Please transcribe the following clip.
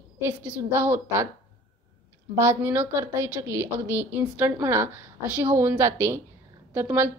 टेस्टीसुद्धा होतात. भाजणी न करता ही चकली अगदी इन्स्टंट म्हणा अशी होऊन जाते. तर तुम्हाला